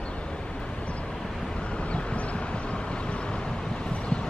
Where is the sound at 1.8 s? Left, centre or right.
Left.